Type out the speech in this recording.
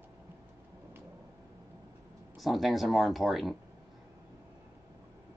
Some things are more important.